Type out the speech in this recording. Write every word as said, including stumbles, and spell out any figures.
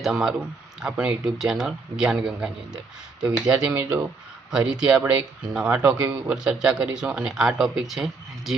તમારું આપણી YouTube channel જ્ઞાન ગંગાની અંદર. તો વિદ્યાર્થી મિત્રો, ફરીથી આપણે એક નવા ટોપિક ઉપર ચર્ચા કરીશું અને આ ટોપિક છે જી.